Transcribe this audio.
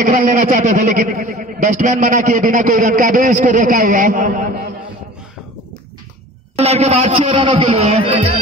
एक रन लेना चाहते थे लेकिन बैट्समैन मना किए बिना कोई रन का भी इसको रोका हुआ। के बाद 6 रनों के लिए।